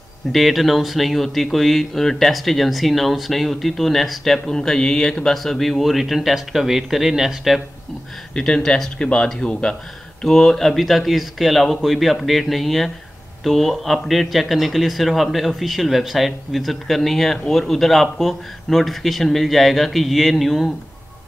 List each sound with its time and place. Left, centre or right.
0.3 s speech: centre
4.6 s speech: centre
8.4 s speech: centre